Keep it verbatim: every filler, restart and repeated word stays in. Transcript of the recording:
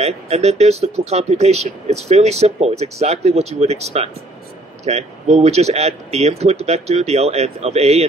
And then there's the computation. It's fairly simple. It's exactly what you would expect. Okay, well, we just add the input vector, the L N of A.